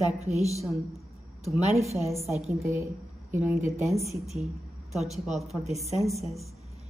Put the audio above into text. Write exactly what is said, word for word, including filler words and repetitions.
That creation to manifest like in the, you know, in the density touchable for the senses.